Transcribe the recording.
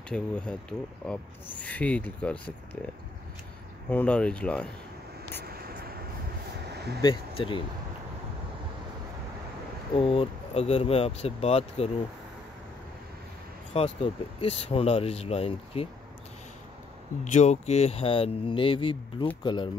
बैठे हुए हैं तो आप फील कर सकते हैं। होंडा रिजलाइन बेहतरीन। और अगर मैं आपसे बात करूं ख़ास तौर पे इस होंडा रिजलाइन की, जो कि है navy blue colour.